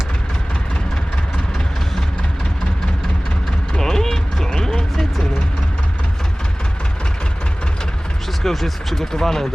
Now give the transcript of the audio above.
No i co? No i co? No. Wszystko już jest przygotowane.